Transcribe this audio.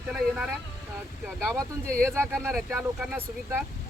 त्याला येणाऱ्या गावातून जे ये जा करणार आहे त्या लोकांना सुविधा.